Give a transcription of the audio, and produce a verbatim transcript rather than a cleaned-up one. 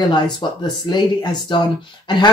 Realize what this lady has done and how.